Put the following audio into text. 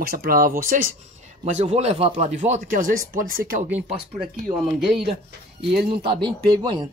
Mostrar pra vocês, mas eu vou levar pra lá de volta, que às vezes pode ser que alguém passe por aqui, uma mangueira, e ele não tá bem pego ainda.